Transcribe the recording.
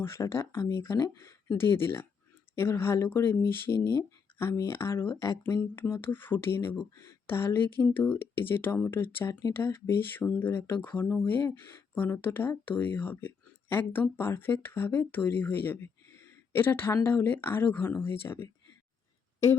মশলাটা আমি এখানে দিয়ে দিলাম। এবার ভালো করে মিশিয়ে নিয়ে আমি আরও 1 মিনিট মতো ফুটিয়ে নেব। তাহলেই কিন্তু এই যে টমেটোর চাটনিটা বেশ সুন্দর একটা ঘন হয়ে ঘনত্বটা তৈরি হবে, একদম পারফেক্টভাবে তৈরি হয়ে যাবে। এটা ঠান্ডা হলে আরও ঘন হয়ে যাবে।